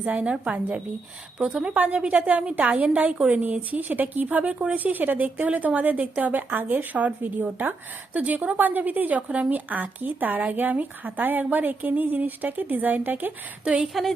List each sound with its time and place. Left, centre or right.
0.0 s a woman's voice: right
13.8 s speech: centre